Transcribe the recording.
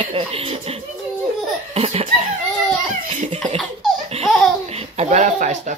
Agora afasta.